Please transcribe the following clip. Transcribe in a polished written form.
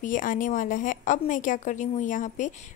ये आने वाला है। अब मैं क्या कर रही हूँ, यहाँ पे।